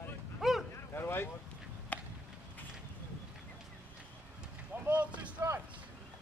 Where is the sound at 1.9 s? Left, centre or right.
Centre.